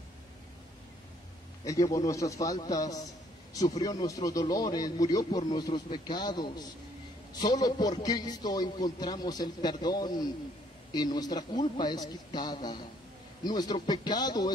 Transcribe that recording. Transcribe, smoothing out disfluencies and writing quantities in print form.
Él llevó nuestras faltas, sufrió nuestros dolores, murió por nuestros pecados. Solo por Cristo encontramos el perdón y nuestra culpa es quitada. Nuestro pecado